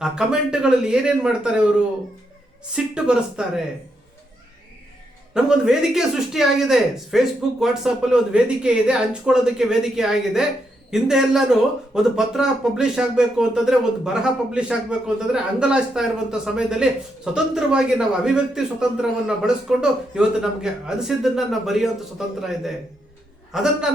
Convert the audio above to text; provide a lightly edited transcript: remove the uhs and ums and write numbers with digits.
ಆ ಕಮೆಂಟ್ಗಳಲ್ಲಿ ಏನೇನು ಮಾಡ್ತಾರೆ ಅವರು? ಸಿಟ್ಟು ಬರೆಸ್ತಾರೆ. ನಮಗೊಂದು ವೇದಿಕೆ ಸೃಷ್ಟಿಯಾಗಿದೆ. ಫೇಸ್ಬುಕ್, ವಾಟ್ಸಪ್ಪಲ್ಲಿ ಒಂದು ವೇದಿಕೆ ಇದೆ, ಹಂಚ್ಕೊಳ್ಳೋದಕ್ಕೆ ವೇದಿಕೆ ಆಗಿದೆ. ಹಿಂದೆ ಎಲ್ಲಾನು ಒಂದು ಪತ್ರ ಪಬ್ಲಿಷ್ ಆಗಬೇಕು ಅಂತಂದ್ರೆ, ಒಂದು ಬರಹ ಪಬ್ಲಿಷ್ ಆಗಬೇಕು ಅಂತಂದ್ರೆ ಅಂಗಲಾಚ್ತಾ ಇರುವಂಥ ಸಮಯದಲ್ಲಿ ಸ್ವತಂತ್ರವಾಗಿ ನಾವು ಅಭಿವ್ಯಕ್ತಿ ಸ್ವತಂತ್ರವನ್ನು ಬಳಸ್ಕೊಂಡು ಇವತ್ತು ನಮಗೆ ಅನಿಸಿದ್ದನ್ನ ನಾವು ಬರೆಯುವಂಥ ಸ್ವತಂತ್ರ ಇದೆ. ಅದನ್ನ.